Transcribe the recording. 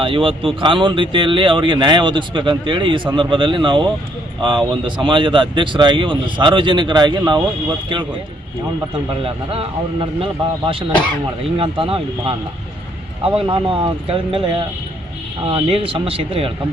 ಇವತ್ತು ಕಾನೂನು ರೀತಿಯಲ್ಲಿ ಅವರಿಗೆ ನ್ಯಾಯ ಒದಗಿಸ್ಬೇಕಂತೇಳಿ ಈ ಸಂದರ್ಭದಲ್ಲಿ ನಾವು ಒಂದು ಸಮಾಜದ ಅಧ್ಯಕ್ಷರಾಗಿ, ಒಂದು ಸಾರ್ವಜನಿಕರಾಗಿ ನಾವು ಇವತ್ತು ಕೇಳ್ಕೊತೀವಿ. ಯಾವನು ಬರ್ತಾನೆ ಬರಲ್ಲ ಅಂದ್ರೆ ಅವ್ರು ನಡೆದ ಮೇಲೆ ಭಾಷೆ ನನಗೆ ಫೋನ್ ಮಾಡಿದೆ, ಹಿಂಗಂತಾನ ಇಲ್ಲಿ ಬಾ ಅಂದ. ಅವಾಗ ನಾನು ಕೇಳಿದ ಮೇಲೆ ನೀರಿನ ಸಮಸ್ಯೆ ಇದ್ದರೆ ಹೇಳು.